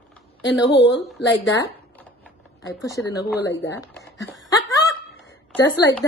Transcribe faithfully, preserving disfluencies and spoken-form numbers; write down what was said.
In the hole like that. I push it in the hole like that. Just like that.